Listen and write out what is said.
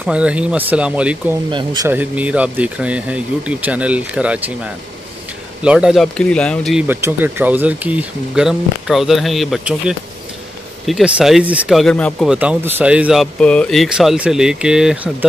रहीम, अस्सलाम वालेकुम। मैं हूं शाहिद मीर, आप देख रहे हैं YouTube channel Karachi man. Lot आज आपके लिए लाया हूं जी बच्चों के ट्राउज़र की, गर्म ट्राउज़र हैं ये बच्चों के, ठीक है। साइज़ इसका अगर मैं आपको बताऊं तो साइज़ आप 1 साल से लेके 10